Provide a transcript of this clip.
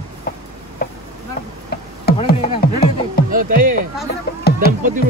ತಾಯಿ ದಂಪತಿ.